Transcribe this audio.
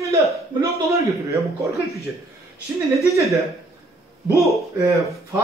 Milyon dolar götürüyor. Ya bu korkunç bir şey. Şimdi neticede bu